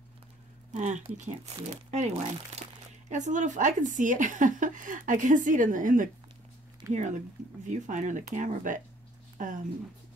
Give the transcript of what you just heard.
You can't see it. Anyway, it's a little, I can see it. I can see it here on the viewfinder in the camera, but